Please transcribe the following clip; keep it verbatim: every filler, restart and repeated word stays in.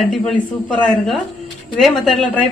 அடிப்பொலி சூப்பராக இருக்கும். இதே மெத்தடில் ட்ரை.